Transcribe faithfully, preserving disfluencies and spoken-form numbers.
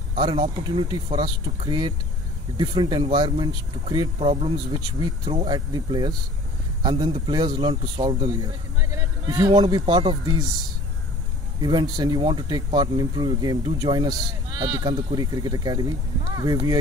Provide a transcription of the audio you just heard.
Are an opportunity for us to create different environments, to create problems which we throw at the players, and then the players learn to solve them here. If you want to be part of these events and you want to take part and improve your game, do join us at the Kandukuri Cricket Academy, where we are.